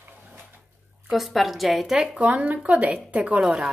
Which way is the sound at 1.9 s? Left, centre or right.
Centre.